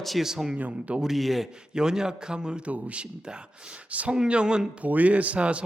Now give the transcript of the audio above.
같이 성령도 우리의 연약함을 도우신다. 성령은 보혜사.